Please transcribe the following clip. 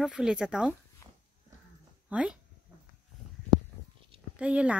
फुलेछ त हौ है। त यो।